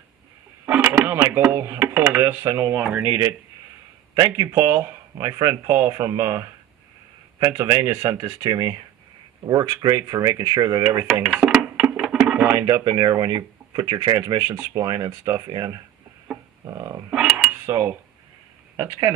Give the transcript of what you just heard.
So now my goal, I pull this, I no longer need it. Thank you, Paul. My friend Paul from Pennsylvania sent this to me. It works great for making sure that everything's lined up in there when you put your transmission spline and stuff in. So that's kind